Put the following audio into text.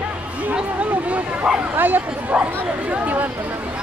No lo veo. Ah, ya, porque Activarlo nada más.